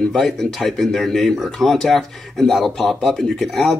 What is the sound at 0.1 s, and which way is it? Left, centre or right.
Speech, centre.